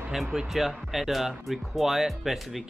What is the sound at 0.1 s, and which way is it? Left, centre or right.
Speech, centre.